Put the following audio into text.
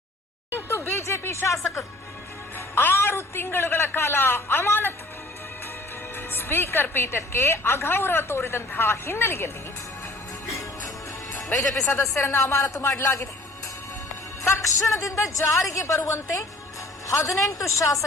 8 BJP ಶಾಸಕರು 6 ತಿಂಗಳುಗಳ ಕಾಲ ಅಮಾನತು. ಸ್ಪೀಕರ್ ಪೀಠಕ್ಕೆ ಅಗೌರವ ತೋರಿದಂತಹ ಹಿನ್ನೆಲೆಯಲ್ಲಿ ಬಿಜೆಪಿ ಸದಸ್ಯರನ್ನ ಅಮಾನತು ಮಾಡಲಾಗಿದೆ. ತಕ್ಷಣದಿಂದ ಜಾರಿಗೆ ಬರುವಂತೆ 18 ಶಾಸಕ.